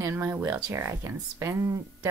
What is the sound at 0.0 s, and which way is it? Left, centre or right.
Speech, right.